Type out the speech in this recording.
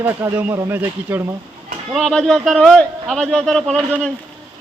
એવા કાદવમાં રમે છે, કીચડમાં. ચલો, આ બાજુ આવતા રહો, આ બાજુ આવતા રહો, પલળજો નહીં.